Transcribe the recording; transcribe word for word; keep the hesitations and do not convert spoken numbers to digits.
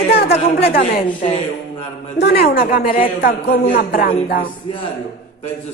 Arredata completamente. Non è una cameretta con una branda. Penso.